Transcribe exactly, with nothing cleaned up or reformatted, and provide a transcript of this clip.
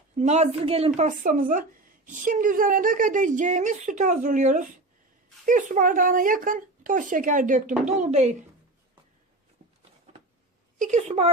Nazlı gelin pastamızı. Şimdi üzerine dökeceğimiz sütü hazırlıyoruz. Bir su bardağına yakın toz şeker döktüm. Dolu değil. İki su bardağı.